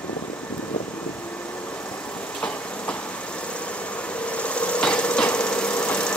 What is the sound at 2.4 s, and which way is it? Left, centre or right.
Vehicle, left.